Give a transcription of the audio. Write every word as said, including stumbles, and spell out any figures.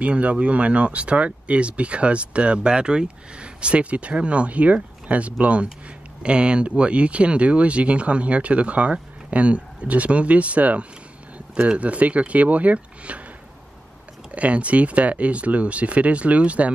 B M W might not start is because the battery safety terminal here has blown. And what you can do is you can come here to the car and just move this uh, the, the thicker cable here and see if that is loose. If it is loose, that